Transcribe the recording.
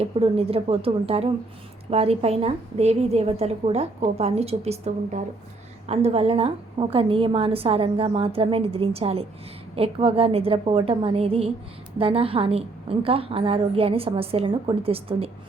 ఎప్పుడు నిద్రపోతూ ఉంటారో వారిపైన దేవీ దేవతలు కూడా కోపాన్ని చూపిస్తూ ఉంటారు. అందువలన ఒక నియమానుసారంగా మాత్రమే నిద్రించాలి. ఎక్కువగా నిద్రపోవటం అనేది ధనహాని ఇంకా అనారోగ్యాన్ని సమస్యలను కొని తెస్తుంది.